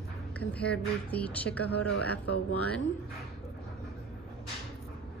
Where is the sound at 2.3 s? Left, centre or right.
Left.